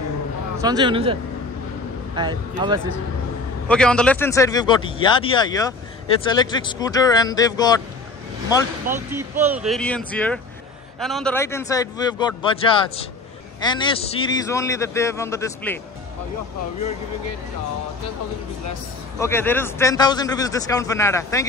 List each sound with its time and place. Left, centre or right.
0.6 s speech: centre
2.1 s speech: centre
3.6 s a man's voice: centre
8.9 s speech: right
9.5 s a man's voice: centre
19.1 s a man's voice: centre